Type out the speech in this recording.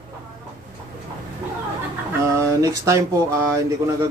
Next time po, hindi ko na